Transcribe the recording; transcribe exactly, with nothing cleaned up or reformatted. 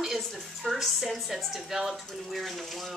Is the first sense that's developed when we're in the womb.